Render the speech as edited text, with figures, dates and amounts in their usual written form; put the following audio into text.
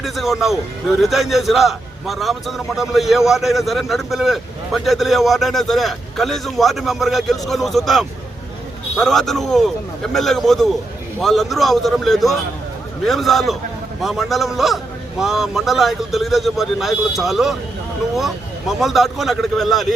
ఉన్నావు, నువ్వు రిజైన్ చేసిరా. మా రామచంద్ర మండలంలో ఏ వార్డు అయినా సరే, నడింపల్లి పంచాయతీలో ఏ వార్డు అయినా సరే కనీసం వార్డు మెంబర్గా గెలుచుకొని నువ్వు చూద్దాం, తర్వాత నువ్వు ఎమ్మెల్యేకి పోదువు. వాళ్ళందరూ అవసరం లేదు, మేము చాలు. మా మండలంలో మా మండల నాయకులు, తెలుగుదేశం పార్టీ నాయకులు చాలు. నువ్వు మమ్మల్ని దాటుకొని అక్కడికి వెళ్ళాలి.